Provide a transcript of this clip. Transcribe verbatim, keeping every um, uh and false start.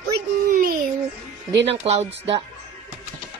New. Di ng clouds da.